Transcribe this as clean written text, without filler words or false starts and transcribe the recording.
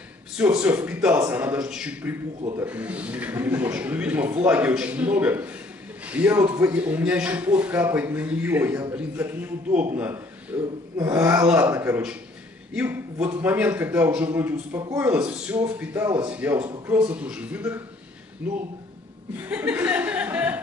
Все, впитался, она даже чуть-чуть припухла так немножко. Ну, видимо, влаги очень много. И я вот, у меня еще пот капает на нее, я, блин, так неудобно. Ладно, короче. И вот в момент, когда уже вроде успокоилась, все впиталось, я успокоился тоже, выдохнул.